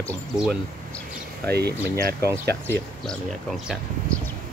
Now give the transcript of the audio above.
9ហើយមួយញ៉ែតកងចាក់ទៀតបាទមួយញ៉ែតកងចាក់។